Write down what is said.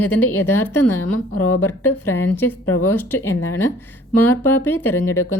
അദ്ദേഹത്തിന്റെ യഥാർത്ഥ നാമം റോബർട്ട് ഫ്രാൻസിസ് പ്രൊവോസ്റ്റ് എന്നാണ്. മാർപ്പാപ്പയെ തിരഞ്ഞെടുക്കുന്ന.